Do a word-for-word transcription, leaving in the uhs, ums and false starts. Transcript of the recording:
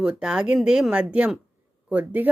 నువ్వు తాగింది మద్యం, కొద్దిగా.